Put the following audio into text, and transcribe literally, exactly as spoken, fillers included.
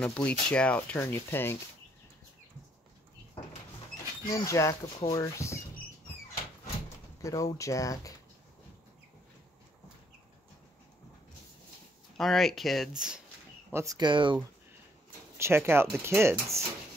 Gonna bleach you out, turn you pink. And then Jack, of course. Good old Jack. All right, kids. Let's go check out the kids.